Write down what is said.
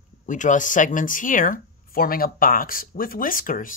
We draw segments here, forming a box with whiskers.